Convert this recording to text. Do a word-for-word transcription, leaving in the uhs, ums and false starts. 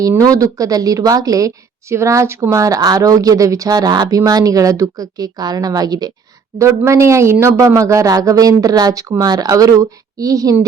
ಇನ್ನೂ ದುಃಖದಲ್ಲಿರುವಾಗಲೇ ಶಿವರಾಜ್ಕುಮಾರ್ ಆರೋಗ್ಯದ ವಿಚಾರ ಅಭಿಮಾನಿಗಳ ದುಃಖಕ್ಕೆ ಕಾರಣವಾಗಿದೆ. ದೊಡ್ಮನೆಯ ಇನ್ನೊಬ್ಬ ಮಗ ರಾಘವೇಂದ್ರ ರಾಜ್ಕುಮಾರ್ ಅವರು ಈ ಹಿಂದೆ.